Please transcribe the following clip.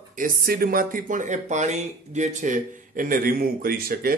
એસિડમાંથી પણ એ પાણી જે છે એને રિમૂવ કરી શકે.